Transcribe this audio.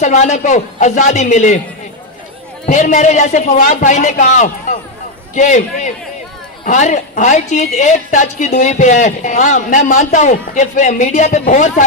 मुसलमानों को आज़ादी मिले। फिर मेरे जैसे फवाद भाई ने कहा कि हर हर चीज एक टच की दूरी पे है। हाँ, मैं मानता हूँ कि मीडिया पे बहुत सारे।